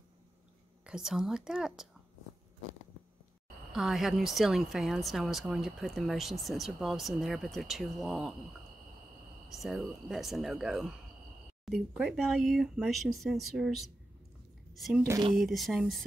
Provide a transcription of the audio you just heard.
Cuts on like that. I have new ceiling fans, and I was going to put the motion sensor bulbs in there, but they're too long. So that's a no-go. The Great Value motion sensors seem to be the same.